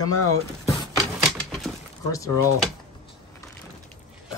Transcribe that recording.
Come out. Of course, they're all.